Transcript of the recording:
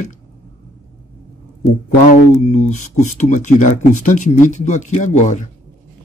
O qual nos costuma tirar constantemente do aqui e agora.